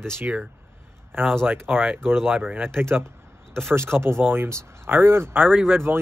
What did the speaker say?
This year. And I was like, all right, go to the library. And I picked up the first couple volumes. I already read volume.